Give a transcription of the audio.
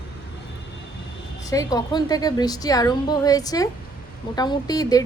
সেই কখন থেকে বৃষ্টি আরম্ভ হয়েছে, মোটামুটি 1.5।